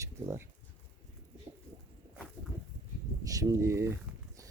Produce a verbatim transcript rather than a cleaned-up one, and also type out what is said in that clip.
Çıktılar. Şimdi.